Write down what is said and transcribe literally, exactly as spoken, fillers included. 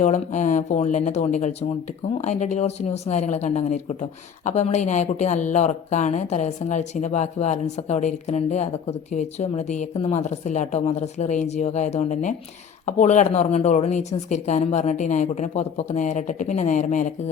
ഫോണിൽ തന്നെ തോണ്ടി കളിച്ചും കൊണ്ടിരിക്കും. അതിന്റെ ഇടയിൽ കുറച്ച് ന്യൂസും കാര്യങ്ങളൊക്കെ കണ്ട് അങ്ങനെ ഇരിക്കും കേട്ടോ. അപ്പോൾ നമ്മൾ ഇനായക്കുട്ടി നല്ല ഉറക്കമാണ്. തലേദിവസം കളിച്ചതിന്റെ ബാക്കി ബാലൻസൊക്കെ അവിടെ ഇരിക്കുന്നുണ്ട്. അതൊക്കെ ഒതുക്കി വെച്ചു. നമ്മൾ ദിയക്ക് ഇന്ന് മദ്രസില്ല കേട്ടോ. മദ്രസിൽ റേഞ്ച് യോഗ ആയതുകൊണ്ട് തന്നെ. അപ്പോൾ ഓള് കിടന്നുറങ്ങുന്നുണ്ട്. ഓളോട് നീച്ച് നിസ്കരിക്കാനും പറഞ്ഞിട്ട് ഇനായക്കുട്ടിനെ പുതപ്പൊക്കെ നേരെ ഇട്ടിട്ട് പിന്നെ നേരെ മേലേക്ക്.